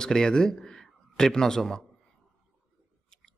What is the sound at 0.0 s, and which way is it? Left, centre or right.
A man's voice, centre.